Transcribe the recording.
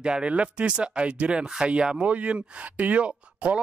Gaadhay laftiisa ay jireen khayaamooyin iyo qolo.